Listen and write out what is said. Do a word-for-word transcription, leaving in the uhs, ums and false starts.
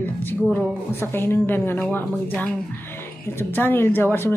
Siguro usa ka hinungdan nga nawa mag ijahang YouTube channel jawa.